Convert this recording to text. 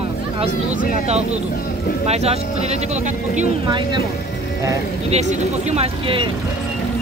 As luzes de Natal, tudo. Mas eu acho que poderia ter colocado um pouquinho mais, né, amor? É. Investido um pouquinho mais, porque...